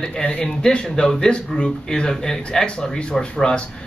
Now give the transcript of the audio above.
And in addition, though, this group is an excellent resource for us.